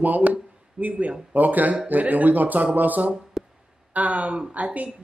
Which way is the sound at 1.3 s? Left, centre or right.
Right.